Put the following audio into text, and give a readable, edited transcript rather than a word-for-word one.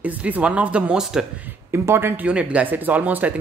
It is one of the most important unit, guys. It is almost, I think,